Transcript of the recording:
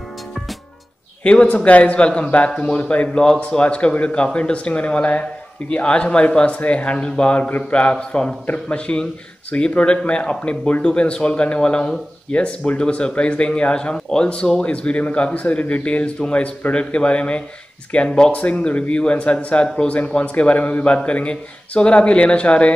Hey what's up guys, welcome back to Modify Vlog. So आज का video काफ़ी interesting होने वाला है क्योंकि आज हमारे पास है handle bar grip wraps from Trip Machine. So ये प्रोडक्ट मैं अपने बुल्टू पे इंस्टॉल करने वाला हूँ। यस, बुल्टू को सरप्राइज देंगे आज हम। ऑल्सो इस वीडियो में काफ़ी सारी डिटेल्स दूंगा इस प्रोडक्ट के बारे में, इसके unboxing, review and साथ ही साथ pros and cons के बारे में भी बात करेंगे। सो अगर आप ये लेना चाह रहे हैं।